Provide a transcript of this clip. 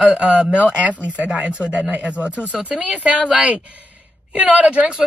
male athletes that got into it that night as well too. So to me, it sounds like, you know, the drinks were